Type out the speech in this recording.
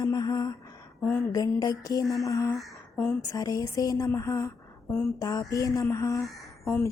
നമഃ. ഓം ഗണ്ഡക്യേ നമഃ. ഓം സരയസേ നമഃ. ഓം താപ്യേ നമഃ. ഓം.